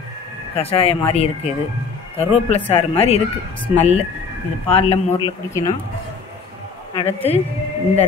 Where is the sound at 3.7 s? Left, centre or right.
Centre.